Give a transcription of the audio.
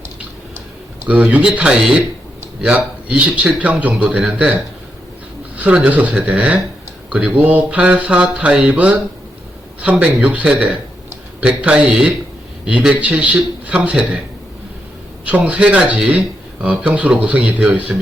그 62 타입 약 27평 정도 되는데 36세대, 그리고 84 타입은 306세대, 100 타입 273세대, 총 3가지 평수로 구성이 되어 있습니다.